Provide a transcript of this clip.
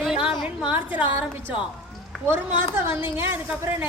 அப்படின்னு மார்ச்சில் ஆரம்பித்தோம். ஒரு மாதம் வந்தீங்க, அதுக்கப்புறம்.